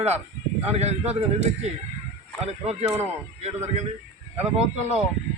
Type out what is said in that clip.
దానికి ఇతరుగా నిధులిచ్చి దాన్ని పునర్జీవనం చేయడం జరిగింది. గత ప్రభుత్వంలో.